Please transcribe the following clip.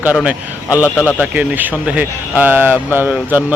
কারণে আল্লাহ তাআলা তাকে নিঃসন্দেহে জান্নাত।